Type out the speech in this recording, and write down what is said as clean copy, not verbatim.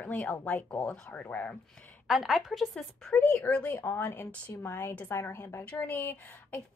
A light gold hardware. And I purchased this pretty early on into my designer handbag journey. I